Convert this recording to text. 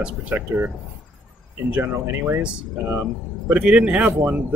protector in general anyways. But if you didn't have one,